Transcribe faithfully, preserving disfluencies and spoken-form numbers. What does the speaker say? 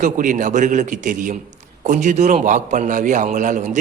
இருக்கக்கூடிய நபர்களுக்கு தெரியும், கொஞ்ச தூரம் வாக் பண்ணாவே அவங்களால வந்து.